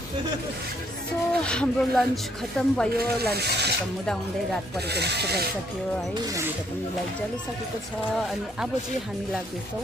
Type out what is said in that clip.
सो हाम्रो लन्च खतम भयो। लन्च खतम हुँदा हुँदै रात परेको जस्तो भइसक्यो है। यहाँनिर पनि लाइट जलिसकेको छ। अनि अब चाहिँ हामी लाग्दैछौँ।